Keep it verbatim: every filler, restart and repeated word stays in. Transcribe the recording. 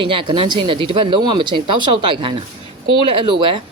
ညဂဏန်းချင်းနဲ့ဒီတစ်ပတ်လုံးဝမချင်းတောက်လျှောက်တိုက်ခိုင်းတာကိုလည်းအဲ့လိုပဲ။